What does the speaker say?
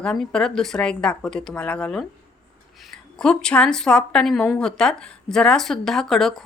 बघा, मी परत दुसरा एक दाखवते तुम्हाला घालून. खूप छान सॉफ्ट आणि मऊ होतात, जरासुद्धा कडक.